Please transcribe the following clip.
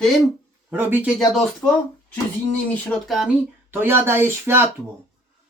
Tym robicie dziadostwo, czy z innymi środkami, to ja daję światło.